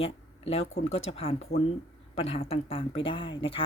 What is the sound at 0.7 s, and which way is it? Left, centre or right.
Speech, left.